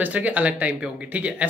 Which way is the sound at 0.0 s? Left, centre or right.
Right.